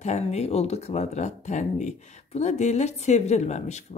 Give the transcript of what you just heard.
Tənlik oldu kvadrat tənlik. Buna deyirlər çevrilməmiş kvadrat.